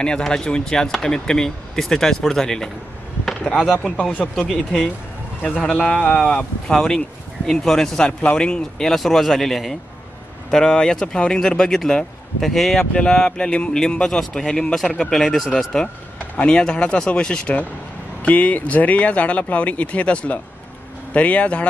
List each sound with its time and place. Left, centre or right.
0.0 s speech: centre
3.8 s speech: centre
4.1 s speech: left
5.7 s speech: centre
12.9 s speech: centre
15.5 s speech: centre
18.2 s speech: left